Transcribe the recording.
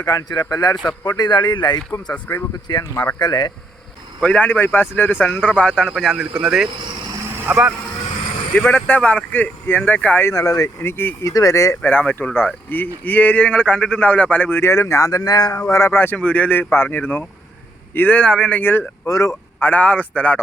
കാണിച്ചു തരാം. അപ്പോൾ എല്ലാവരും സപ്പോർട്ട് ചെയ്താൽ ലൈക്കും സബ്സ്ക്രൈബും ഒക്കെ ചെയ്യാൻ മറക്കല്ലേ. കൊയിലാണ്ടി ബൈപ്പാസിന്റെ ഒരു സെൻട്രൽ ഭാഗത്താണ് ഇപ്പോൾ ഞാൻ നിൽക്കുന്നത്. അപ്പം ഇവിടുത്തെ വർക്ക് എന്തൊക്കെ ആയി എന്നുള്ളത് എനിക്ക് ഇതുവരെ വരാൻ പറ്റുള്ളൂ. ഈ ഏരിയ നിങ്ങൾ കണ്ടിട്ടുണ്ടാവില്ല പല വീഡിയോയിലും. ഞാൻ തന്നെ വേറെ പ്രാവശ്യം വീഡിയോയിൽ പറഞ്ഞിരുന്നു. ഇത് എന്ന് പറഞ്ഞിട്ടുണ്ടെങ്കിൽ ഒരു അടാറ് സ്ഥലമാട്ടോ.